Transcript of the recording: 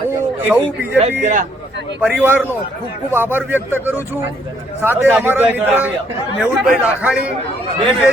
હું સૌ બીજેપી પરિવારનો ખૂબ ખૂબ આભાર વ્યક્ત કરું છું. સાથે અમારા મિત્ર મેહુલભાઈ લાખાણી.